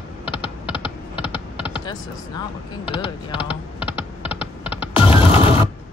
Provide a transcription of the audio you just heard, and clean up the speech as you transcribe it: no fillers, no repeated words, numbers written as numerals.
This is not looking good, y'all.